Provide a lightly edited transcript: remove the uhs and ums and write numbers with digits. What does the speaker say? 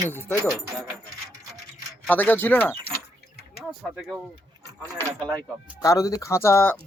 নিয়েছিস তাই তো? সাথে কেউ ছিল না? না, সাথে কেউ, আমি একলাই কাপড়। কারো যদি খাঁচা।